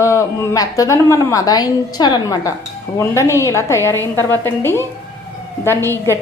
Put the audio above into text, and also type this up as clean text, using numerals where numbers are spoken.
మెత్తదనం మనం మదాయించాలన్నమాట. ఉండని ఇలా తయారైన తర్వాత అండి దాన్ని.